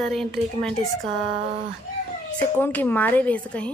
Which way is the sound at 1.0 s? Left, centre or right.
Centre.